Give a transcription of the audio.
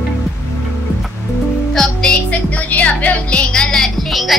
तो आप देख सकते हो जो यहाँ पे हम लहंगा।